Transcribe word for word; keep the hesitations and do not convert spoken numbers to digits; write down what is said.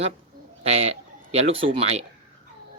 ครับ แต่เปลี่ยนลูกสูบใหม่